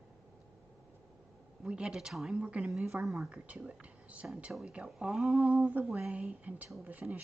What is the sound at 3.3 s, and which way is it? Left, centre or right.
A woman's voice, right.